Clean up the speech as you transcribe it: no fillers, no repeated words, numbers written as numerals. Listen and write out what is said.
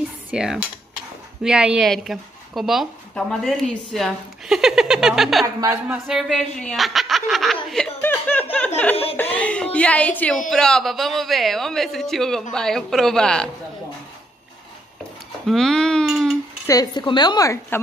Delícia. E aí, Érica? Ficou bom? Tá uma delícia. Vamos lá, mais uma cervejinha. E aí, tio, prova. Vamos ver. Vamos ver se o tio vai provar. Tá bom. Você comeu, amor? Tá.